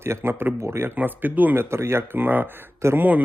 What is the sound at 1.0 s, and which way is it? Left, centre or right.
Speech, right.